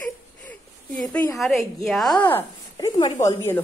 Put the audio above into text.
ये तो यहाँ रह गया। अरे तुम्हारी बॉल भी है, लो।